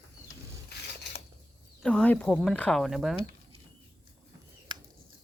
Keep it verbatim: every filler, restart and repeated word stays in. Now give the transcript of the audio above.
โอ้ย ผมมันเข่าเนี่ยเบิ้ง